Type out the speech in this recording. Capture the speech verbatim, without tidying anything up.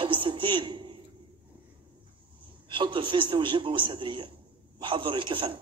الستين، حط الفيستة والجبة والصدرية وحضر الكفن.